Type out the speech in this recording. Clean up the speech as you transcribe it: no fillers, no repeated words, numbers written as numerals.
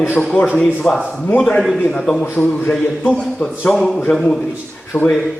Що кожен із вас мудра людина, тому що ви вже є тут, то цьому вже мудрість, що ви.